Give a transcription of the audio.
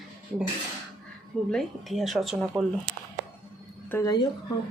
ব্যাস, বুবলাই ইতিহাস রচনা করলো। তো যাই হোক।